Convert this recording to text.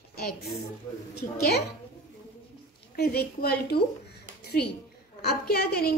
x, ठीक है, is equal to 3। अब क्या करेंगे?